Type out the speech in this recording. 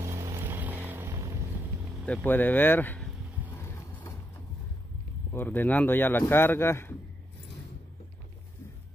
Usted puede ver, ordenando ya la carga.